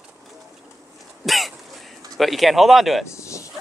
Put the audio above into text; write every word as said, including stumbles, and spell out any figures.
But you can't hold on to it.